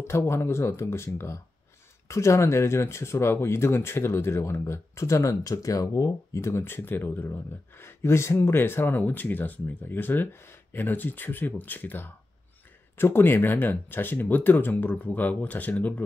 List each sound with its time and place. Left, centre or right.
0.0 s speech: left